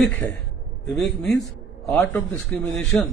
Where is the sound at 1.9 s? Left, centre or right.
Centre.